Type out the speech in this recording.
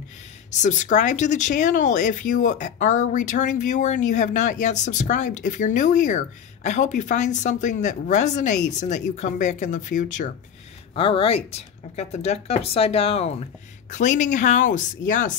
Subscribe to the channel if you are a returning viewer and you have not yet subscribed. If you're new here, I hope you find something that resonates and that you come back in the future. All right, I've got the deck upside down. Cleaning house, yes.